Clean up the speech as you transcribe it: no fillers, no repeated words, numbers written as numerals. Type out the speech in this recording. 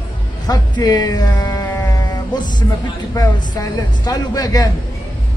خدت بص ما فيش كفاية، استقلوا بيا جامد.